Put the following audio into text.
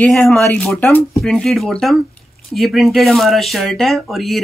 ये है हमारी bottom, printed bottom, ये प्रिंटेड हमारा शर्ट है और ये।